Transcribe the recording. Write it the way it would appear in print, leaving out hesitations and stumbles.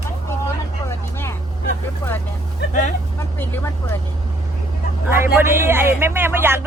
มันปิดหรือมันเปิดนี่แม่ปิดหรือเปิดเนี่ย มันปิดหรือมันเปิดนี่ ไอ้พอดีไอ้แม่แม่ไม่อยาก